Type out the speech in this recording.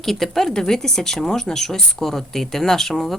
І тепер дивитися, чи можна щось скоротити. В нашому